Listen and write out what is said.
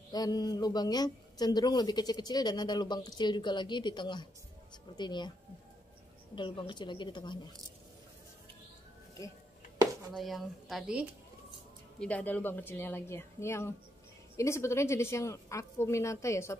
Dan lubangnya cenderung lebih kecil-kecil dan ada lubang kecil juga lagi di tengah seperti ini ya. Ada lubang kecil lagi di tengahnya. Oke, kalau yang tadi tidak ada lubang kecilnya lagi ya. Ini sebetulnya jenis yang acuminata ya,